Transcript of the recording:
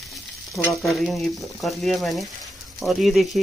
थोड़ा कर रही हूँ, ये कर लिया मैंने। और ये देखिए।